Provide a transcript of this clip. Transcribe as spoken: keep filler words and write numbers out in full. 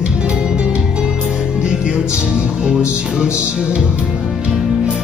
你著穿好烧烧。